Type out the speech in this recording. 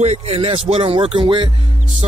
Quick, and that's what I'm working with. So.